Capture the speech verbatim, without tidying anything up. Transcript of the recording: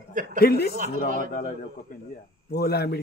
పిండి. ఓలామిడి.